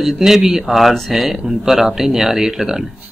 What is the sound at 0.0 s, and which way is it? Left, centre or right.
Speech, centre.